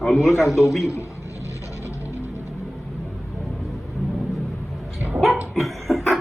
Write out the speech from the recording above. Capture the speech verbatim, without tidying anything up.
เอานู้นแล้วกันตัววิ่ง